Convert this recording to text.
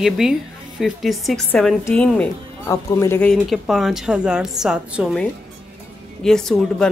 ये भी 5617 में आपको मिलेगा, यानी कि 5700 में ये सूट।